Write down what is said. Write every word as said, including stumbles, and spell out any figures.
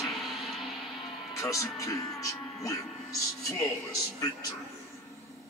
Cassie Cage wins. Flawless victory.